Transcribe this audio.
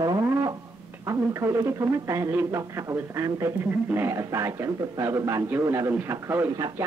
អត់មានខូចអីទេធំតែលាងដោះខាត់ឲ្យវាស្អាតតិច ណែអសាចឹងទៅប្រើវាបានយូរណាវាមិនឆាប់ខូចឆាប់។